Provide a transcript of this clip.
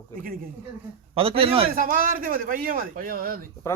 പതുക്കെ ഇരുന്നാ മതി. സമാധാനത്തിൽ മതി, പയ്യെ മതി.